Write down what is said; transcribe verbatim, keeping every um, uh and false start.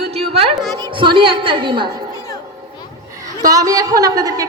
YouTuber Sonia Akter Rima. তো আমি এখন আপনাদেরকে।